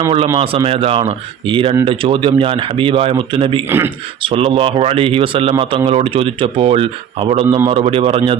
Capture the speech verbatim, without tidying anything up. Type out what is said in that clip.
ഉള്ള മാസം ഏതാണ്? ഈ രണ്ട് ചോദ്യം ഞാൻ ഹബീബായ മുത്തുനബി സ്വല്ലല്ലാഹു അലൈഹി വസല്ലമ തങ്ങളോട് ചോദിച്ചപ്പോൾ അവിടുന്ന് മറുപടി പറഞ്ഞത്.